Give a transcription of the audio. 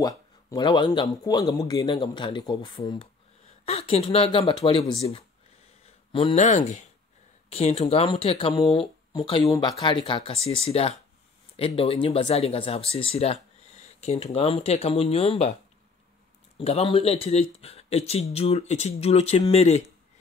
Muwala wange nga mukuwa, nga mugenda nga mutandika obufumbo. Kintu n'agamba tewali buzibu. Munnange, Kintu nga bamuteeka mu kayumba kaali kakasiisira. Edda ennyumba zaali nga za busiisira. Kintu nga bamuteeka mu nnyumba, nga bamuleetera ekijjulo ky'emmere.